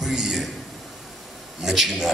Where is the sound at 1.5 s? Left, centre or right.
Centre.